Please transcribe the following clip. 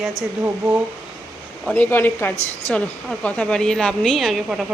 আছে, ধোবো, অনেক অনেক কাজ। চলো আর কথা বাড়িয়ে লাভ নেই, আগে ফটাফট।